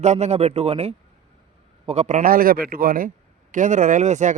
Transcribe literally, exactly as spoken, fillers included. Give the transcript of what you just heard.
సిద్ధాంతంగా పెట్టుకొని, ఒక ప్రణాళిక పెట్టుకొని కేంద్ర రైల్వే శాఖ.